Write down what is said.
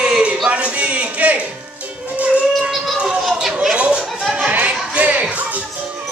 Barnaby, kick. Go and kick.